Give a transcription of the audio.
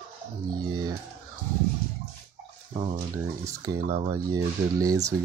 ये और इसके अलावा ये रिलेज।